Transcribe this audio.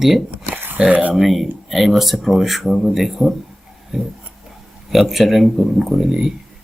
দিয়ে আমি আইবাসে প্রবেশ করব। দেখুন, ক্যাপচাটা আমি পূরণ করে দিই।